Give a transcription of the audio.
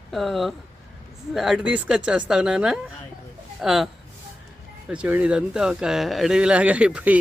అటు తీసుకొచ్చేస్తావు నాన్న. చూడండి, ఇదంతా ఒక అడవిలాగా అయిపోయింది.